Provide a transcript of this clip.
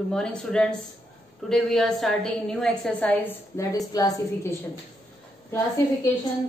Good morning students. Today we are starting new exercise, that is classification. Classification.